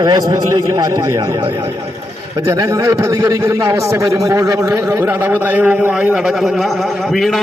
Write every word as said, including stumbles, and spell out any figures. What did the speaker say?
ഹോസ്പിറ്റലിലേക്ക് മാറ്റുകയാണ്. അപ്പൊ ജനങ്ങൾ പ്രതികരിക്കുന്ന അവസ്ഥ വരുമ്പോഴൊക്കെ ഒരു അടവ് നയവുമായി നടക്കുന്ന വീണ.